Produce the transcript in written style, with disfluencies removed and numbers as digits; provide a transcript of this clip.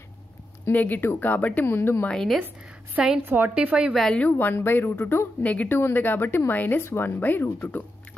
Negative కాబట్టి ముందు minus, sine 45 value 1/√2, negative ఉంది కాబట్టి -1/√2.